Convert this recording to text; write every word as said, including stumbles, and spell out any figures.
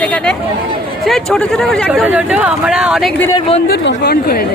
এখানে। সেই ছোট ছোট করে। ছোট ছোট, আমরা অনেক দিনের বন্ধু, ফোন করে।